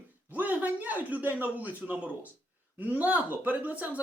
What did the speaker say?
Виганяють людей на вулицю на мороз. Нагло перед лицем.